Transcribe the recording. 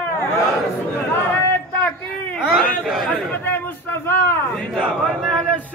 नारे तहकीक, अज़मत मुस्तफ़ा।